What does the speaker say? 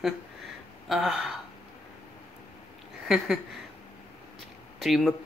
Ah. Terima.